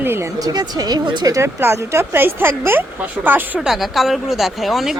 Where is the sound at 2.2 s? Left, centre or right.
Right.